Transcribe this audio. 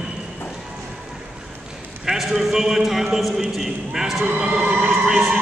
Pastor Afoa Tailofaliti, Master of Public Administration.